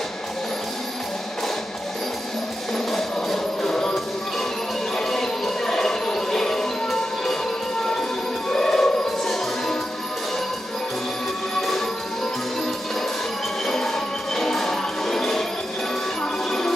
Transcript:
ขอโทษหนอ แกแค่อยู่ข้างหน้านะสนุกกว่านี้นะ ไม่หาทางมาเนี่ย